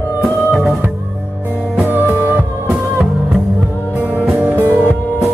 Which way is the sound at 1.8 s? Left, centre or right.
Right.